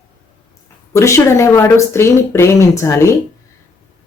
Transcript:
పురుషుడు అనేవాడు స్త్రీని ప్రేమించాలి.